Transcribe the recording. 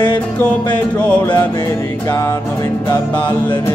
Cerco petrolio americano, mentre balle.